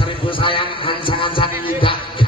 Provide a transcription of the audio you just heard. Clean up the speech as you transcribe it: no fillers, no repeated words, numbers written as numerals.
Seribu sayang ancang-ancang tidak.